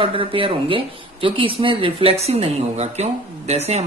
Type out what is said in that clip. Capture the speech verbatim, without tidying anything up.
Order pair होंगे जो कि इसमें रिफ्लेक्सिव नहीं होगा। क्यों? जैसे हम।